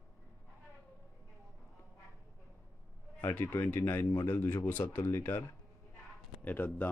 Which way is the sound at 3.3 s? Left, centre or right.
Left.